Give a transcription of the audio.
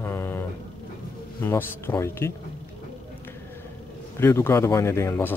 Настройки, предугадывание деген.